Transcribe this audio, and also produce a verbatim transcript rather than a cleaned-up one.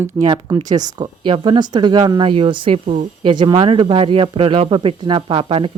జ్ఞాపకం చేసుకో. యవ్వనస్తుడిగా ఉన్న యోసేపు యజమానుడి భార్య ప్రలోభ పెట్టిన పాపానికి.